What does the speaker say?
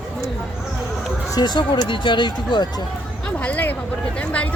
শেষও করে দিয়েছে, আর এইটুকু আছে। আমার ভালো লাগে পাঁপড় খেতে, আমি বাড়িতে।